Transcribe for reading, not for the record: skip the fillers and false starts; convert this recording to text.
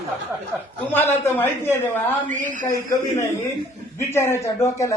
तुम्हाला तर माहिती आहे देवा, मी काही कमी नाही. बिचाऱ्याच्या डोक्याला.